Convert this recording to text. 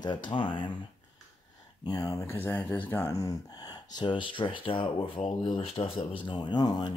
That time, you know, because I had just gotten so stressed out with all the other stuff that was going on.